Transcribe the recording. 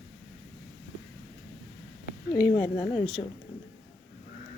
ഈ മരുന്നാണ് ഒഴിച്ചു കൊടുക്കുന്നത്.